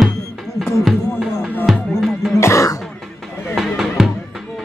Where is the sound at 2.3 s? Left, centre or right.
Left.